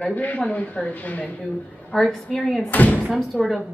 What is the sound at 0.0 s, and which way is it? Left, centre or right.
A woman's voice, left.